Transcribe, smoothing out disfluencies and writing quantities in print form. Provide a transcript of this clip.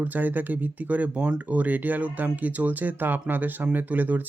চাহিদাকে ভিত্তি করে বন্ড ও রেডি আলুর দাম কি চলছে তা আপনাদের সামনে তুলে ধরছি।